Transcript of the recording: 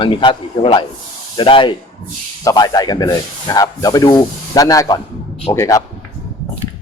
มันมีค่าสีเท่าไหร่ จะได้ สบายใจกันไปเลยนะครับ เดี๋ยวไปดูด้านหน้าก่อน โอเคครับ